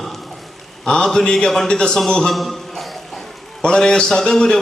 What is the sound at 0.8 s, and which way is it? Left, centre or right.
A man's voice, centre.